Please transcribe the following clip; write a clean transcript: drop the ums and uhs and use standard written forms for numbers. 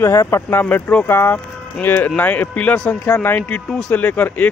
जो है पटना मेट्रो का पिलर संख्या 92 से लेकर।